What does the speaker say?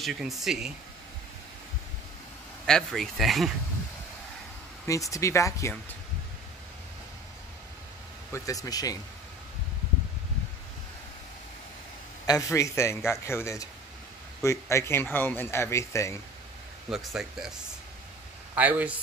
As you can see, everything needs to be vacuumed with this machine. Everything got coated. I came home and everything looks like this. I was